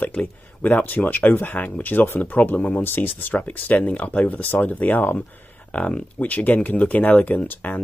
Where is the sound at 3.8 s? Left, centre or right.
Left.